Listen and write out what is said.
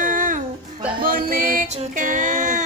Boneka.